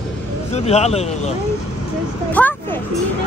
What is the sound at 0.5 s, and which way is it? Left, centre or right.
Speech, centre.